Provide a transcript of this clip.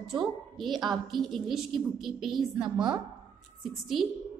बच्चों, ये आपकी इंग्लिश की बुक की पेज नंबर 60।